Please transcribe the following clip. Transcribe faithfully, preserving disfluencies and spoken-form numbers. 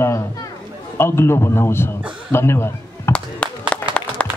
अग्लो बनाउँछ। धन्यवाद।